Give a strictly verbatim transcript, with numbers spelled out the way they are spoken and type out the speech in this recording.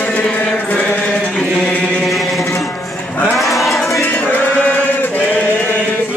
Happy birthday.